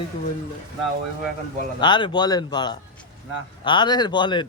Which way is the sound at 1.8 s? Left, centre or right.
Centre.